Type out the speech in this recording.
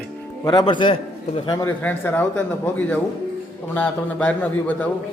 બરાબર છે. તમે ફેમિલી ફ્રેન્ડ્સ આવતા ને તો પહોંચી જવું. હમણાં તમને બહારનો વ્યૂ બતાવું.